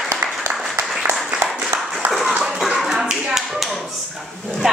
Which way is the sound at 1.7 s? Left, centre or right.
Right.